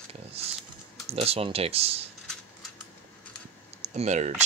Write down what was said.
Because this one takes a minute or